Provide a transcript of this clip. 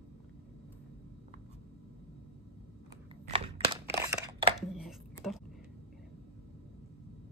Y esto.